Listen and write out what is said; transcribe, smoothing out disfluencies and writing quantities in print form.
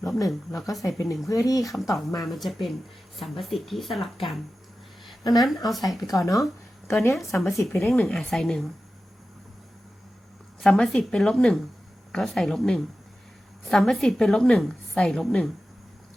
-1เราก็ใส่เป็น 1 เพื่อที่คำตอบมามันจะเป็นสัมประสิทธิ์ที่สลับกัน ดังนั้นเอาใส่ไปก่อนเนาะตัวเนี้ยสัมประสิทธิ์เป็นเลข1อ่ะใส่1สัมประสิทธิ์เป็น-1ก็ใส่-1สัมประสิทธิ์เป็น-1ใส่-1